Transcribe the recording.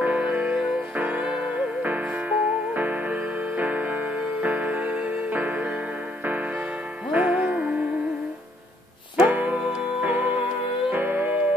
You have for me. I will follow.